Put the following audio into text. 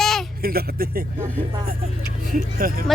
Dati.